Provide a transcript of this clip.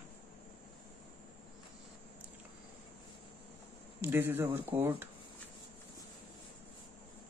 This is our code.